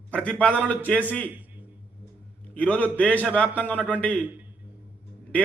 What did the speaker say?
ప్రతిపాదనలు చేసి ఈరోజు దేశవ్యాప్తంగా ఉన్నటువంటి